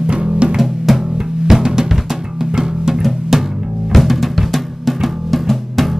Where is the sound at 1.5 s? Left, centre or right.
Centre.